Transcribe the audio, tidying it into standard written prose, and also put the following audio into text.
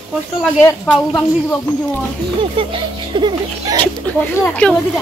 কষ্ট লাগে, পাও ভাঙ্গি দিব, ভাঙ্গি দিব।